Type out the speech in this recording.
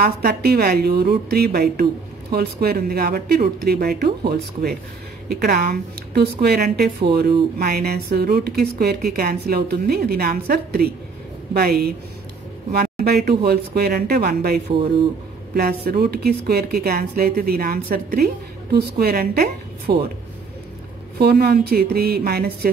Cos 30 value √3 by 2 whole square ఉంది కాబట్టి √3 by 2 whole square. ఇక్కడ 2 స్క్వేర్ అంటే 4 మైనస్ రూట్కి స్క్వేర్కి క్యాన్సిల్ అవుతుంది, దీని answer 3 by 1 by 2 whole square అంటే 1 బై 4 ప్లస్ రూట్కి స్క్వేర్కి క్యాన్సిల్ అయితే దీని ఆన్సర్ 3, 2 స్క్వేర్ అంటే 4. 4 నుంచి 3 మైనస్.